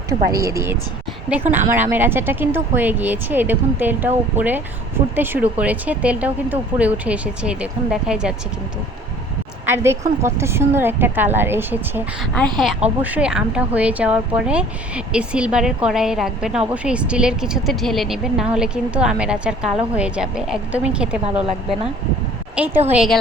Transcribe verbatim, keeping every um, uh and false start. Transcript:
একটু বাড়িয়ে দিয়েছি। দেখুন আমার আমের আচারটা কিন্তু হয়ে গিয়েছে। এই দেখুন তেলটাও উপরে ফুটতে শুরু করেছে, তেলটাও কিন্তু উপরে উঠে এসেছে। এই দেখুন দেখাই যাচ্ছে কিন্তু। আর দেখুন কত সুন্দর একটা কালার এসেছে। আর হ্যাঁ, অবশ্যই আমটা হয়ে যাওয়ার পরে এই সিলভারের কড়াইয়ে রাখবেন, অবশ্যই স্টিলের কিছুতে ঢেলে নেবেন, না হলে কিন্তু আমের আচার কালো হয়ে যাবে, একদমই খেতে ভালো লাগবে না। এই তো হয়ে গেল।